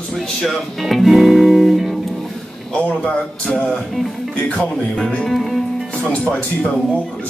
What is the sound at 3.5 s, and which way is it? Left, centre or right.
Music, centre.